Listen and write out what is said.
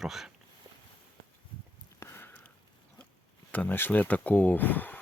Трохи. Та знайшли таку.